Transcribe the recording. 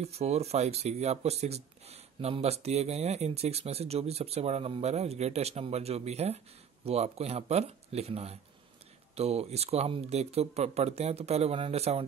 4 5 6, ये आपको 6 नंबर्स दिए गए हैं। इन 6 में से जो भी सबसे बड़ा नंबर है, ग्रेटेस्ट नंबर जो भी है, वो आपको यहाँ पर लिखना है। तो इसको हम देखते पढ़ते हैं। तो पहले 170।